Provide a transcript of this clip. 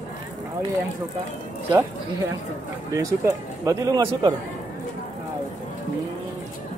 Oh, dia yang suka. Siapa? Dia yang suka. Dia yang suka. Berarti lu nggak suka dong? Tahu.